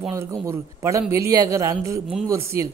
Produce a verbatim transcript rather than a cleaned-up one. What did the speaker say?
போனதற்கும் ஒரு படம் வெளியாகிற அன்று முன் வரிசையில்.